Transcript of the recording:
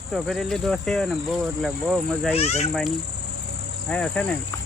તો કરી લીધો છે અને બહુ એટલે બહુ મજા આવી જમવાની. અહીંયા છે ને.